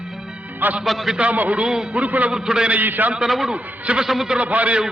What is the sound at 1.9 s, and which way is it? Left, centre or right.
Speech, right.